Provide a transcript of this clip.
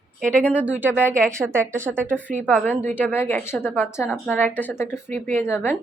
এটা কিন্তু দুইটা ব্যাগ একসাথে, একটার সাথে একটা ফ্রি পাবেন। দুইটা ব্যাগ একসাথে পাচ্ছেন আপনারা, একটার সাথে একটা ফ্রি পেয়ে যাবেন।